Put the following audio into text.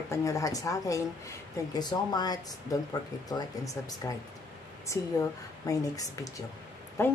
Nyo lahat sa akin. Thank you so much. Don't forget to like and subscribe. See you my next video.